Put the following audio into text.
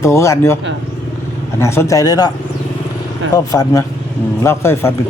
โตกันอยู่ ค่ะ อันน่าสนใจเลยเนาะ ความฝันนะเราเคยฝันเป็น